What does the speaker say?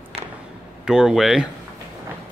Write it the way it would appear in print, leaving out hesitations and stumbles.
Doorway.